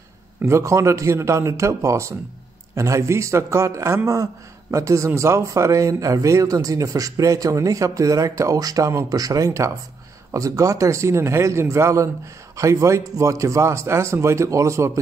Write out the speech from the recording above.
Un woo kaun daut hia dan nu toopaussen? Un hee wiest, daut Gott emma met disem Souverän erwählt un siene Vespräakjungen nich opp de direkte Aufstammunk beschrenkjt haft. Aulsoo Gott derch sienen heiljen Wellen, hee weet, waut jewast es un weet uk aules, waut